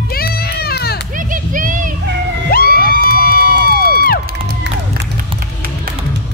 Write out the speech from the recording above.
Yeah! Kick it, G!